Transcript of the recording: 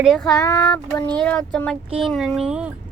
สดีครับ วันนี้เราจะมากินอันนี้